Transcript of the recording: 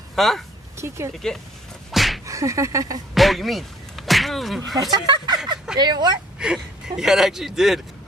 Huh? Kick it. Kick it? Oh, you mean? Did it work? Yeah, it actually did.